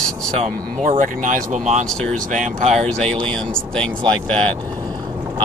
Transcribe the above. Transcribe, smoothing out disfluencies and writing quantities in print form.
Some more recognizable monsters, vampires, aliens, things like that.